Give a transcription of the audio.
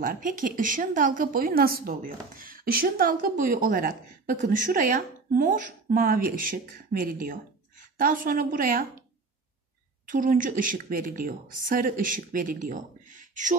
Peki ışığın dalga boyu nasıl oluyor? Işığın dalga boyu olarak bakın şuraya mor mavi ışık veriliyor. Daha sonra buraya turuncu ışık veriliyor. Sarı ışık veriliyor. Şu